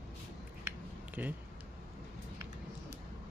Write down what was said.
Oke.